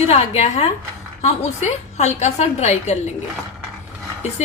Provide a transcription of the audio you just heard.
आ गया है, हम उसे हल्का सा ड्राई कर लेंगे। इसे।